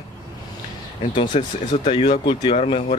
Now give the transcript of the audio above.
Entonces eso te ayuda a cultivar mejor.